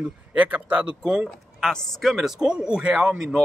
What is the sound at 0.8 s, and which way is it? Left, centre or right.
Speech, centre.